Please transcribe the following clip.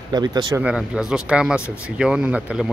La habitación eran las dos camas, el sillón, una tele muy